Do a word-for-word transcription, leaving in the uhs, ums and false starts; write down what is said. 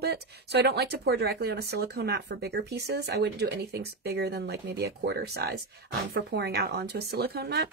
Bit. So I don't like to pour directly on a silicone mat for bigger pieces. I wouldn't do anything bigger than like maybe a quarter size um, for pouring out onto a silicone mat.